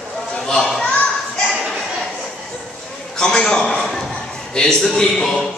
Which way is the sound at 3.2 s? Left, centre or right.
Centre.